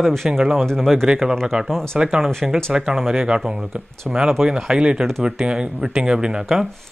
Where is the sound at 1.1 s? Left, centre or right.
Centre.